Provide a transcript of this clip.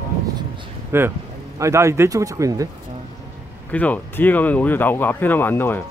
왜요? 아니, 나 내 쪽을 찍고 있는데? 그래서 뒤에 가면 오히려 나오고 앞에 나오면 안 나와요.